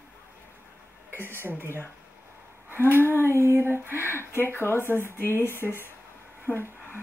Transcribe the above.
¿Qué se sentirá? Ay, Ira, qué cosas dices.